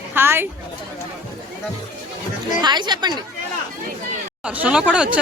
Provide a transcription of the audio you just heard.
Hi hi చెప్పండి. వర్షంలో కూడా వచ్చారు.